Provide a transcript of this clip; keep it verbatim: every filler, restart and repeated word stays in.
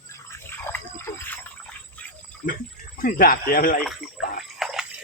อยากเสียอะไร